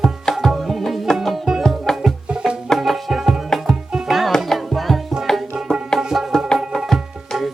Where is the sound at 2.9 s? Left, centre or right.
Centre.